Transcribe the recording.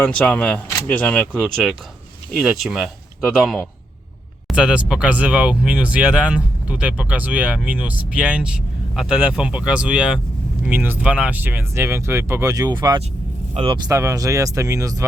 Włączamy, bierzemy kluczyk i lecimy do domu. Mercedes pokazywał -1, tutaj pokazuje -5, a telefon pokazuje -12, więc nie wiem, której pogodzie ufać, ale obstawiam, że jest te minus 12.